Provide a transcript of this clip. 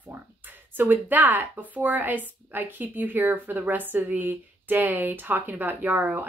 form. So with that, before I keep you here for the rest of the day talking about yarrow,